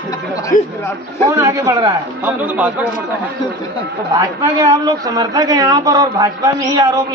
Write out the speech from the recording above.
कौन आगे बढ़ रहा है? हम लोग तो भाजपा के समर्थक हैं। तो भाजपा के आप लोग समर्थक हैं यहाँ पर और भाजपा में ही आरोप।